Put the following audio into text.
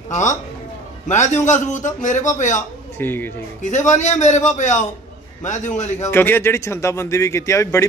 हाँ, मैं दूंगा सबूत, मेरे पा पिया। ठीक है, ठीक है। किसे पा नहीं है, मेरे पा पिया वो, मैं दूंगा लिखा हुआ। क्योंकि ये जेह्ड़ी छंदाबंदी भी कीती है, बड़ी।